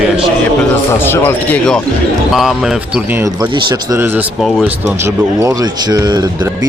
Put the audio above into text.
Wyjaśnienie prezesa Strzewalskiego. Mamy w turnieju 24 zespoły, stąd żeby ułożyć drabinę.